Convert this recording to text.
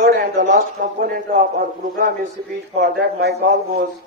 Third and the last component of our program is speech. For that, my call goes.